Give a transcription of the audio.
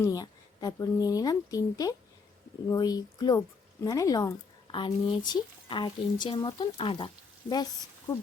তারপর নিয়ে নিলাম 3টে ওই ক্লোভ মানে লং, আর নিয়েছি 1 ইঞ্চের মতন আদা। ব্যাস, খুব।